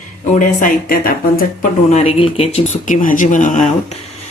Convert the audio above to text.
एवढ्या साहित्यात आपण झटपट होणारी गिलक्याची सुकी भाजी बनवणार आहोत.